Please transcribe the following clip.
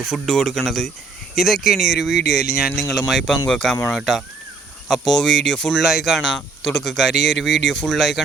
Food കൊടുക്കണത്, ഇതൊക്കെയാണ് ഈ ഒരു വീഡിയോയിൽ ഞാൻ നിങ്ങളുമായി പങ്കുവെക്കാൻ പോണത് കേട്ടോ. അപ്പോൾ വീഡിയോ ഫുള്ളായി കാണാം. തുടക്കക്കാർ ഈ ഒരു വീഡിയോ ഫുള്ളായി.